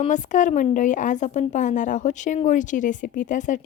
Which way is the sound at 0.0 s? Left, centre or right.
Left.